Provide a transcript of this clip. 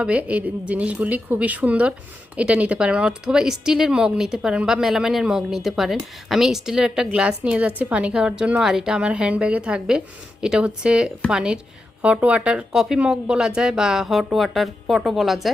হবে। এই জিনিসগুলি খুবই সুন্দর, এটা নিতে পারেন, অথবা স্টিলের মগ নিতে পারেন বা মেলামাইনের মগ নিতে পারেন। আমি স্টিলের একটা গ্লাস নিয়ে যাচ্ছি পানি খাওয়ার জন্য, আর এটা আমার হ্যান্ডব্যাগে থাকবে। এটা হচ্ছে পানির hot water coffee mug বলা যায় বা হট ওয়াটার পটও বলা যায়।